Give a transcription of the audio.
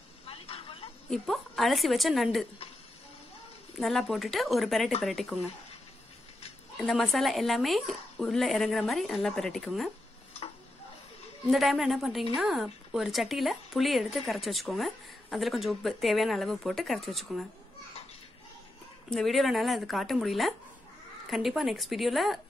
இப்போ அலசி வச்ச நண்டு நல்லா போட்டுட்டு ஒரு பெரட்டி பெரட்டிக்கோங்க. இந்த மசாலா எல்லாமே உள்ளே இறங்குற மாதிரி நல்லா பெரட்டிக்கோங்க. இந்த டைமில் என்ன பண்ணுறீங்கன்னா, ஒரு சட்டியில் புளி எடுத்து கரைச்சி வச்சுக்கோங்க. அதில் கொஞ்சம் உப்பு தேவையான அளவு போட்டு கரைச்சி வச்சுக்கோங்க. இந்த வீடியோவில் என்னால் அது காட்ட முடியல. கண்டிப்பாக நெக்ஸ்ட் வீடியோவில்.